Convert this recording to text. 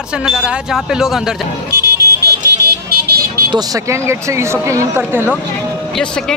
से नज़ारा है जहाँ पे लोग अंदर जाते। तो सेकेंड गेट से इस होके इन करते हैं लोग। ये सेकेंड।